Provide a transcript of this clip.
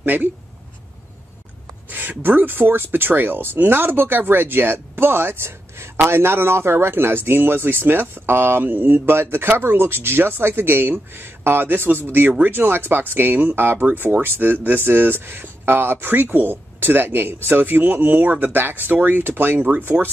Maybe? Brute Force Betrayals. Not a book I've read yet, but and not an author I recognize, Dean Wesley Smith. But the cover looks just like the game. This was the original Xbox game, Brute Force. This is a prequel to that game. So if you want more of the backstory to playing Brute Force,